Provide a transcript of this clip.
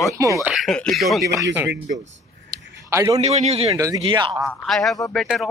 On mobile. You don't even use Windows. I don't even use Windows. Yeah, I have a better.